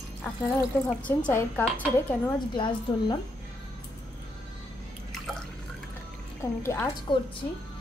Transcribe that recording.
আপনারা হয়তো ভাবছেন চায়ের কাপ ছেড়ে কেন আজ গ্লাস ধরলাম, কেন কি আজ করছি।